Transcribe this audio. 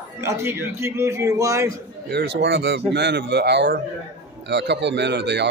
You keep losing your wife. Here's one of the men of the hour, a couple of men of the hour.